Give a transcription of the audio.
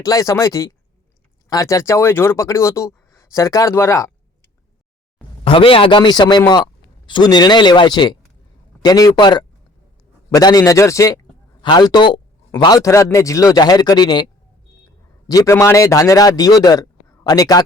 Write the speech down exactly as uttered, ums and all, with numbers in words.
કેટલાય સમયથી આ ચર્ચાઓએ જોર પકડ્યું હતું. સરકાર દ્વારા હવે આગામી સમયમાં શું નિર્ણય લેવાય છે તેની ઉપર બધાની નજર છે. હાલ તો વાવ થરાદને જિલ્લો જાહેર કરીને જે પ્રમાણે ધાનેરા, દિયોદર અને કાંક.